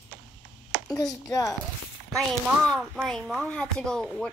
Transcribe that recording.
Because my mom had to go.